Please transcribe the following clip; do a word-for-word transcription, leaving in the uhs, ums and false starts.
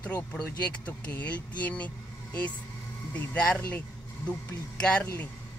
Otro proyecto que él tiene es de darle, duplicarle.